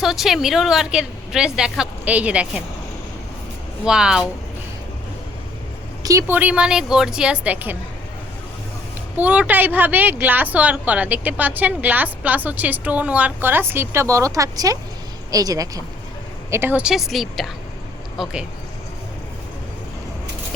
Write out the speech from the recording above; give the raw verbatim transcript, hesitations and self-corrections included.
হচ্ছে মিরর ওয়ার্কের ড্রেস দেখা। এই যে দেখেন, ওয়াও, কি পরিমাণে গর্জিয়াস দেখেন। পুরোটাই ভাবে গ্লাস ওয়ার্ক করা, দেখতে পাচ্ছেন? গ্লাস প্লাস হচ্ছে স্টোন ওয়ার্ক করা। স্লিভটা বড় থাকছে। এই যে দেখেন, এটা হচ্ছে স্লিভটা। ওকে।